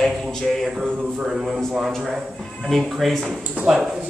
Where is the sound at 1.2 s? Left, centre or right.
Centre.